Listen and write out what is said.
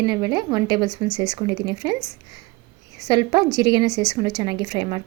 ಬೇಳೆ 1 table spoon ಸೇರಿಸ್ಕೊಂಡಿದ್ದೀನಿ friends. ಸ್ವಲ್ಪ ಜೀರಿಗೆನ ಸೇರಿಸ್ಕೊಂಡು ಚೆನ್ನಾಗಿ ಫ್ರೈ.